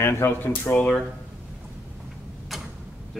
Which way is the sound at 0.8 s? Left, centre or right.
Centre.